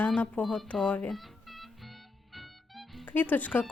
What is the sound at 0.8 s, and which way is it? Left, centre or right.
Speech, left.